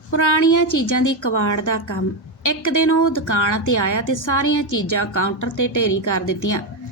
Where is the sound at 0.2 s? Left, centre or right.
Left.